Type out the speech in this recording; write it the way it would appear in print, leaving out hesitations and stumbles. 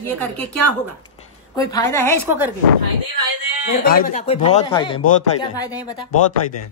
ये करके क्या होगा? कोई फायदा है इसको करके? फायदे। बहुत फायदे हैं, बहुत फायदे। क्या फायदे हैं बता? बहुत फायदे हैं।